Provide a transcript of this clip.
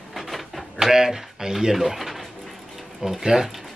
Red and yellow. Okay.